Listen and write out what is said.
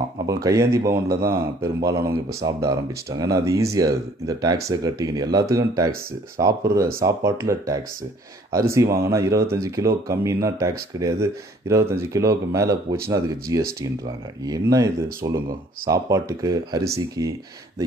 அப்புறம் கையேந்தி பவனில் தான் பெரும்பாலானவங்க இப்போ சாப்பிட ஆரம்பிச்சிட்டாங்க. ஏன்னா அது ஈஸியாக இருக்குது. இந்த டேக்ஸை கட்டிக்கணும், எல்லாத்துக்கும் டேக்ஸு, சாப்பிட்ற சாப்பாட்டில் டேக்ஸு. அரிசி வாங்கினா 25 கிலோ கம்மின்னா டேக்ஸ் கிடையாது, 25 கிலோவுக்கு மேலே போச்சுன்னா அதுக்கு ஜிஎஸ்டின்றாங்க. என்ன இது சொல்லுங்க? சாப்பாட்டுக்கு அரிசிக்கு இந்த